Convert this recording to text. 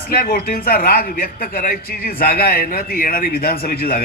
असल्या गोष्टींचा राग व्यक्त करायची जी जागा आहे ना, ती येणारी विधानसभेची जागा.